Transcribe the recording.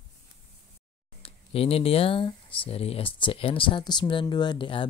Ini dia seri SCN 192DAB.